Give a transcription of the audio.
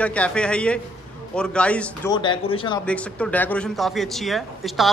Cafe है ये। और गाइस जो डेकोरेशन आप देख सकते हो, डेकोरेशन काफ़ी अच्छी है। स्टार।